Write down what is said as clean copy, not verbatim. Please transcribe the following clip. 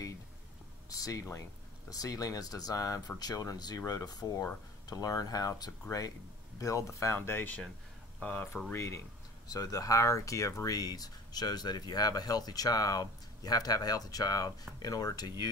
Seedling. The Seedling is designed for children 0 to 4 to learn how to build the foundation for reading. So the hierarchy of reads shows that if you have a healthy child, you have to have a healthy child in order to